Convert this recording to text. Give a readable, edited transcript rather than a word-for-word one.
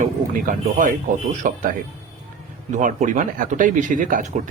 অগ্নিকাণ্ড হয় গত সপ্তাহে। ধোঁয়ার পরিমাণ এতটাই বেশি যে কাজ করতে।